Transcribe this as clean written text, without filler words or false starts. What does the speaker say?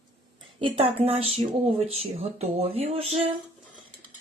І так, наші овочі готові вже.